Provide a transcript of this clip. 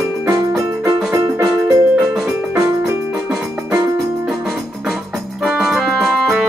(no speech)